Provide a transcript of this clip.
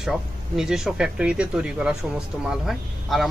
সব নিজস্ব ফ্যাক্টরিতে তৈরি করা সমস্ত মাল হয়। আর।